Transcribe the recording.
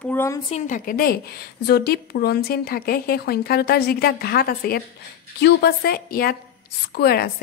পূৰণ চিন থাকে দেই, যদি পূৰণ চিন থাকে, সেই সংখ্যা দুটাৰ যিকেইটা ঘাত আছে, ইয়াত কিউব আছে, ইয়াত স্কুৱেৰ আছে।